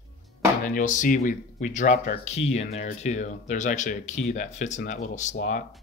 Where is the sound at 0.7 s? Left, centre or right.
Left.